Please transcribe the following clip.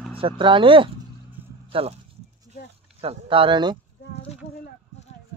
સતરાણી, ચલો ચાલ તારણી.